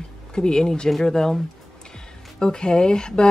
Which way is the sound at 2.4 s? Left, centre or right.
Left.